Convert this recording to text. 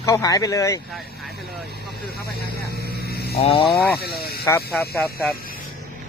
เขาหายไปเลย ใช่หายไปเลยก็คือเขาไปทางเนี้ย อ๋อ หายไปเลย ครับครับครับครับ